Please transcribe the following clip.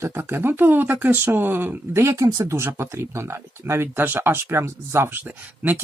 То таке. Ну, то таке, що деяким це дуже потрібно навіть. Навіть даже аж прям завжди. Не.